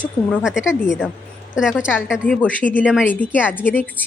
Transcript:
কুমড়ো ভাতেটা দিয়ে দাও। তো দেখো চালটা ধুয়ে বসিয়ে দিলাম। আর এদিকে আজকে দেখছি।